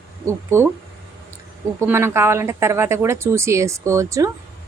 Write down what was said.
ఉప్పు మనం కావాలంటే తర్వాత కూడా చూసి వేసుకోవచ్చు.